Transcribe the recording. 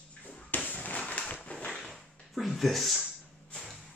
Read this.